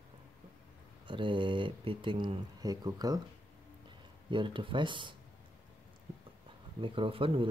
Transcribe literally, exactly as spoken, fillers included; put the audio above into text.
Repeating "Hey Google", your device microphone will.